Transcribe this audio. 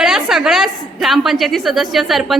सगळ्या ग्रामपंचायती सदस्य, सरपंच.